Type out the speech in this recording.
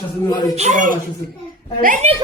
Başlasın, hadi başlasın. Ben de.